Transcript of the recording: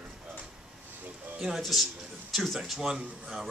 You know, just two things. One,